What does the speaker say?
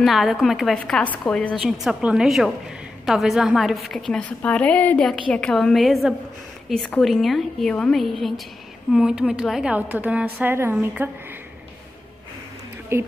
Nada como é que vai ficar as coisas, a gente só planejou. Talvez o armário fique aqui nessa parede, aqui aquela mesa escurinha. E eu amei, gente. Muito, muito legal. Toda na cerâmica. E